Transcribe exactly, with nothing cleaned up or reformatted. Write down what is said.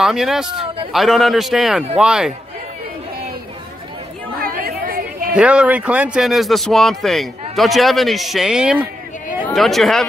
Communist? I don't understand. Why? Hillary Clinton is the Swamp Thing. Don't you have any shame? Don't you have